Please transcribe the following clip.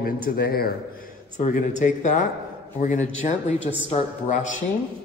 Into the hair. So we're gonna take that and we're gonna gently just start brushing.